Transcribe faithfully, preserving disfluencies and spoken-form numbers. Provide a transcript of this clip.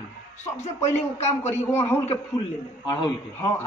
सबसे पहले एगो काम करी, एगो अड़हुल के फूल ले ले। अड़हुल के? हाँ।